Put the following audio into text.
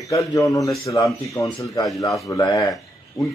कल जो उन्होंने सलामती कौंसिल का अजलास बुलाया है, उन।